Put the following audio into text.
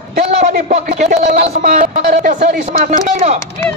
त्यसलाई पनि पक्रिएर त्यसलाई लालमा त्यसरी समात्न हुँदैन।